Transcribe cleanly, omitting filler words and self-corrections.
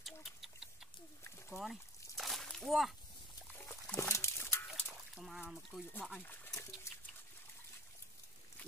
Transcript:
Có này. Wow. Mà một tôi dục bọn.